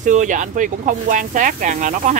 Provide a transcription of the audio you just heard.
Xưa giờ anh Phi cũng không quan sát rằng là nó có.